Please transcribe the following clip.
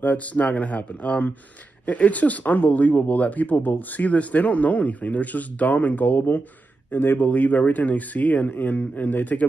That's not going to happen. It's just unbelievable that people see this. They don't know anything. They're just dumb and gullible, and they believe everything they see, and they take